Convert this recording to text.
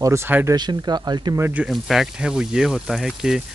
और उस हाइड्रेशन का अल्टीमेट जो इम्पैक्ट है वो ये होता है कि